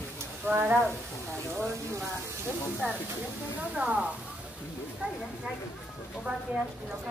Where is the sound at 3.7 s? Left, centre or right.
Centre.